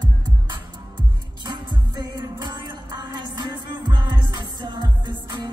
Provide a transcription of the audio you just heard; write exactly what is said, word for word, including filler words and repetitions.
Captivated by your eyes, mesmerized, the surface.